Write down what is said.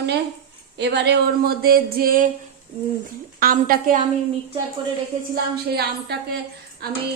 এবারে ওর মধ্যে যে আমটাকে আমি মিক্সচার করে রেখেছিলাম সেই আমটাকে আমি।